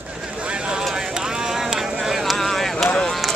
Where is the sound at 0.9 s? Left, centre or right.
Centre.